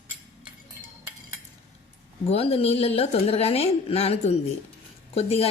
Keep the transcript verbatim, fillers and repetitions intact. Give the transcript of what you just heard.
గోందు నీళ్ళల్లో తొందరగానే నానుతుంది. కొద్దిగా.